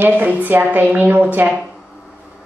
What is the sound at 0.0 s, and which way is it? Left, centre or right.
A woman's voice, right.